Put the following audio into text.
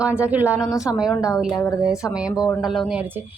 വാങ്ങിച്ചാൽ കിള്ളാനൊന്നും സമയം ഉണ്ടാവില്ല, വെറുതെ സമയം പോകണ്ടല്ലോ എന്ന് വിചാരിച്ച്.